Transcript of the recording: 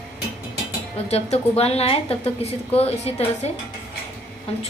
और जब तक उबालना है तब तक किसी को इसी तरह से हम।